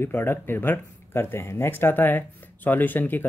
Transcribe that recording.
Product निर्भर करते हैं। नेक्स्ट आता है सॉल्यूशन की।